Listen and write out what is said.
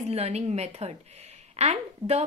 Learning method. And the